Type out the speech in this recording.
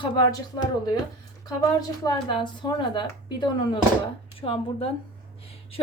Kabarcıklar oluyor. Kabarcıklardan sonra da bidonunuzla şu an buradan.